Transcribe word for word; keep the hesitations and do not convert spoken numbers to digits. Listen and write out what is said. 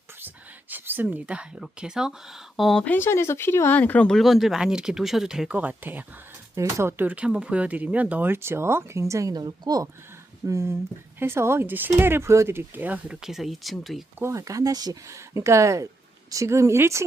싶습니다. 이렇게 해서 어, 펜션에서 필요한 그런 물건들 많이 이렇게 놓으셔도 될 것 같아요. 그래서 또 이렇게 한번 보여드리면 넓죠. 굉장히 넓고 음, 해서 이제 실내를 보여드릴게요. 이렇게 해서 이 층도 있고, 그러니까 하나씩, 그러니까 지금 일 층.